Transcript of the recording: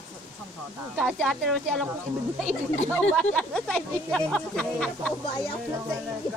Kasi Ate Rosie, alam kong ibig na ibig na ubaya na sa inyo. Ubaya ko na sa inyo.